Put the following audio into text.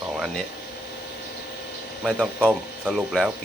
2อันนี้ ไม่ต้องต้มสรุปแล้ว